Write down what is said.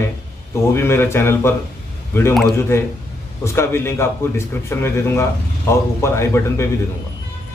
तो वो भी मेरे चैनल पर वीडियो मौजूद है, उसका भी लिंक आपको डिस्क्रिप्शन में दे दूंगा और ऊपर आई बटन पे भी दे दूंगा।